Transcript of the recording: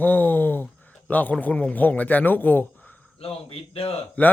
โอ้ รอคนคุณผงๆ แล้วจ้านุกู ระวังบิดเด้อ แล้ว